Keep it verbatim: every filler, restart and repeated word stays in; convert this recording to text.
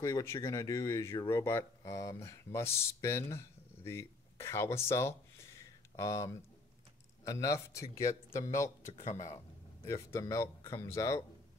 What you're gonna do is your robot um, must spin the carousel um, enough to get the milk to come out. If the milk comes out,